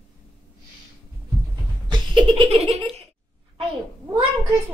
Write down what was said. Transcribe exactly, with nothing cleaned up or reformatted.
I ate one Christmas.